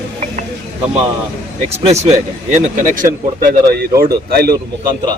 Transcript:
ನಮ್ಮ express way ಏನು connection ಕೊಡ್ತಾ ಇದಾರೋ ಈ ರೋಡ್ ತಾಯಲೂರು ಮುಖಾಂತರ.